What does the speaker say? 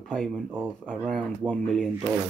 Payment of around $1 million.